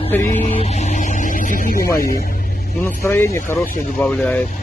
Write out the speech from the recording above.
Три. Стихи не мои. Но настроение хорошее добавляет.